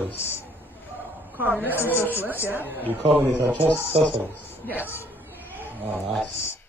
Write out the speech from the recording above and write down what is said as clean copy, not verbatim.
Communist and socialist, yeah. You communist and socialist? Yes. Oh, nice.